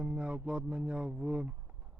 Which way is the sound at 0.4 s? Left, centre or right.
Right.